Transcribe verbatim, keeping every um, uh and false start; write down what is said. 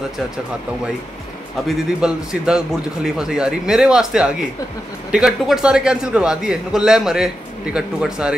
अच्छा अच्छा खाता हूँ भाई। अभी दीदी बल सीधा बुर्ज खलीफा से ही आ रही, मेरे वास्ते आ गई। टिकट टुकट सारे कैंसिल करवा दिए इनको, ले मरे टिकट टुकट सारे।